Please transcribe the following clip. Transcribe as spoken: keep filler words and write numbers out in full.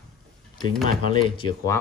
Kính mài pha lê, chìa khóa.